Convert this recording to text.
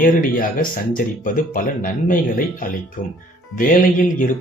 நேரடியாக சஞ்சரிப்பது பல நன்மைகளை அளிக்கும். வேலையில்.